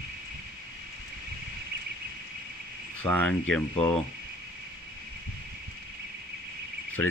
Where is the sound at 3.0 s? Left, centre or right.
Centre.